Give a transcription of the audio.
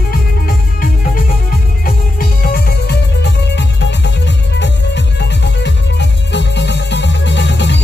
(no speech)